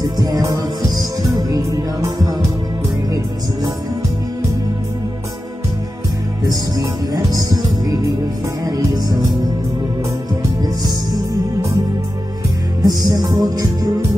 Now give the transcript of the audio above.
To tell the story of how great love can be, the sweet love story that is older than the sea, the simple truth.